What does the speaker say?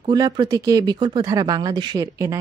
কুলা প্রতীকে বিকল্পধারা বাংলাদেশের।